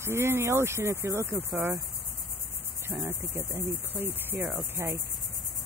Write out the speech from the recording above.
She's in the ocean if you're looking for her. Try not to get any plates here, okay.